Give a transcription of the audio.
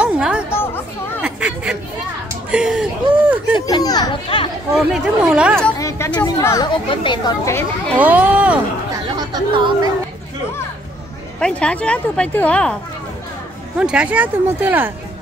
Nó. Ồ, mẹ chứ mù lắm. Ồ. Bay trả cho tôi bay từ à? Muốn trả cho tôi mua từ là.